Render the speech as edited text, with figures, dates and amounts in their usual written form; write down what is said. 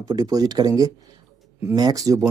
आपको डिपॉजिट करेंगे। मैक्स जो।